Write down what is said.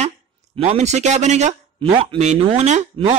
मोमिन से क्या बनेगा? मुमिनून।